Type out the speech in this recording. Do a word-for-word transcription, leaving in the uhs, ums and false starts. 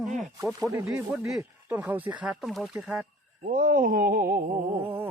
ปลดปลดดีๆปลดดีต้นเขาสิขาดต้นเขาสิขาด โอ้โห โอ้